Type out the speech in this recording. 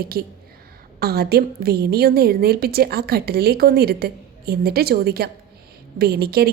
ആദ്യം വേണിയൊന്ന് എഴുന്നേൽപ്പിച്ച് ആ കട്ടിലിലേക്കൊന്ന് ഇരുത്ത്, എന്നിട്ട് ചോദിക്കാം. വേണിക്കരികിൽ.